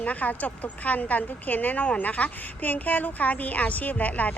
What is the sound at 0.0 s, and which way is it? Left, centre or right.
Speech, left.